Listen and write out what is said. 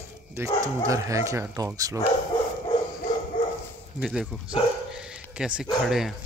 देखते हैं उधर है क्या डॉग्स लोग। ये देखो सब कैसे खड़े हैं।